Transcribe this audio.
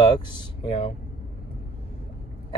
You know.